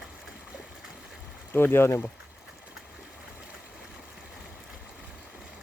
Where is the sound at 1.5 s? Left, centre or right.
Left.